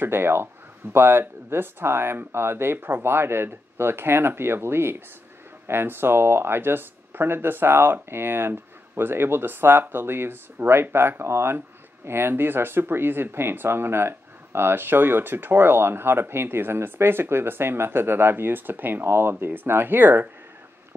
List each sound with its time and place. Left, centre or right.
0.0 s speech: right